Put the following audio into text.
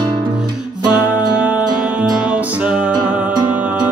Valsa.